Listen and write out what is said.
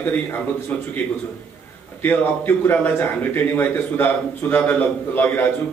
अलिकति हाम्रो त्यसमा चुकेको छु। त्यो अब त्यो कुरालाई चाहिँ हामीले ट्रेनिङ वाइज त्यो सुधार्दै लगिरहेको छु।